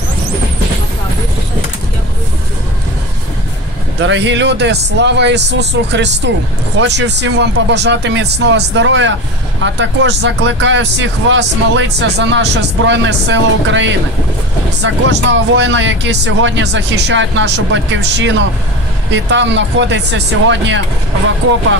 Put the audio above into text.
Дорогі люди, слава Ісусу Христу! Хочу всім вам побажати міцного здоров'я, а також закликаю всіх вас молитися за наші Збройні Сили України, за кожного воїна, який сьогодні захищає нашу батьківщину і там знаходиться сьогодні в окопах.